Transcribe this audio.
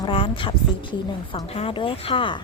ร้านขับ CT 125 ด้วยค่ะ